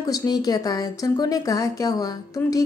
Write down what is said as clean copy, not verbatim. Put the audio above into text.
कुछ नहीं कहता है। चंको ने कहा क्या हुआ, तुम ठीक?